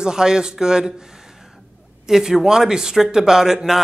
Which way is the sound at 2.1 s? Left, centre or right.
Centre.